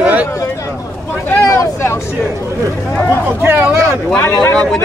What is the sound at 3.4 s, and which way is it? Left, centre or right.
Speech, right.